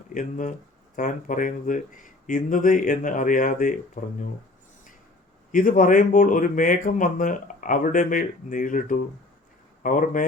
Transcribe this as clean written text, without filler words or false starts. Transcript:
എന്ന് താൻ പറയുന്നത് ഇന്നത് എന്ന് അറിയാതെ പറഞ്ഞു. ഇത് പറയുമ്പോൾ ഒരു മേഘം വന്ന് അവരുടെ മേൽ നിഴലിട്ടു. അവർ.